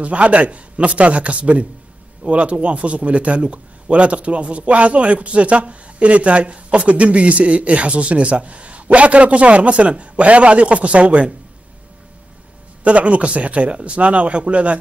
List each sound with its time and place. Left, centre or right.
0.0 s a man's voice: right
12.8 s a man's voice: right